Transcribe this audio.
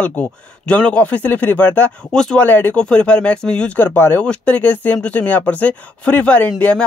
को जो हम लोग officially free fire था उस वाले आईडी को free fire max में यूज कर पा रहे हो, उस तरीके से same to same यहाँ पर से फ्री फायर इंडिया में।